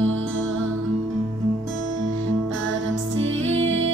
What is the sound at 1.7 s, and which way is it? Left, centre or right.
Music, right.